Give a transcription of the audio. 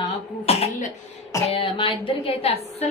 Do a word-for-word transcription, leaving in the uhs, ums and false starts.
నాకు ఫుల్, మా ఇద్దరికి అయితే అస్సలు.